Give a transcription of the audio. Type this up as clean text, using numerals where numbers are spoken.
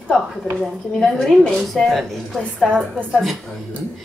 TikTok, per esempio, mi vengono in mente questa.